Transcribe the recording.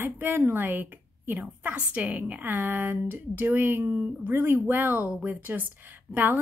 I've been like, fasting and doing really well with just balancing.